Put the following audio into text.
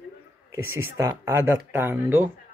che si sta adattando.